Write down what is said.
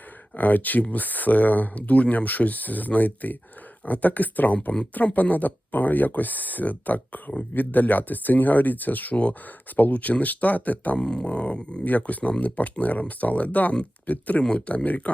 чим з дурням щось знайти. А так і з Трампом. Трампа треба якось так віддалятись. Це не говориться, що Сполучені Штати там якось нам не партнером стали. Да, підтримують американців.